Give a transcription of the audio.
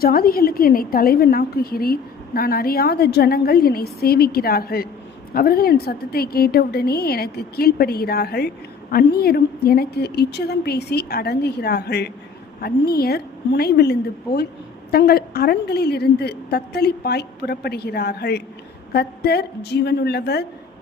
ஜாதிகளுக்கு என்னை தலைவனாக்குகிறீர். நான் அறியாத ஜனங்கள் என்னை சேவிக்கிறார்கள். அவர்கள் என் சத்தத்தை கேட்டவுடனே எனக்கு கீழ்ப்படுகிறார்கள். அந்நியரும் எனக்கு இச்சகம் பேசி அடங்குகிறார்கள். அந்நியர் முனை விழுந்து போய் தங்கள் அரண்களிலிருந்து தத்தளிப்பாய் புறப்படுகிறார்கள். கர்த்தர் ஜீவனுள்ளவர்.